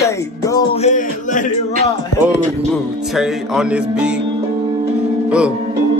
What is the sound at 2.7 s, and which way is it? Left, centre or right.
Music, centre.